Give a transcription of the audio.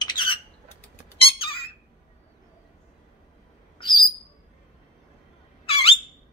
(no speech)